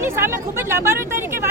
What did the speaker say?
સામે ખૂબ જ લાભાર્થી તરીકે.